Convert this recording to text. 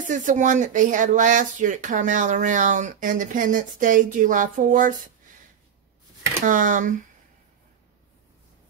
This is the one that they had last year that come out around Independence Day, July 4th.